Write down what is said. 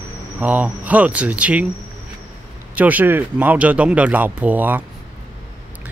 哦，贺子清就是毛泽东的老婆啊。